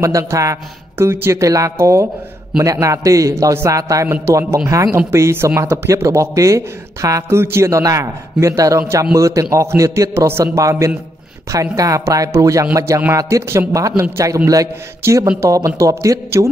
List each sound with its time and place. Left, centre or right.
0.0 s speech: right
1.3 s speech: right
15.4 s speech: right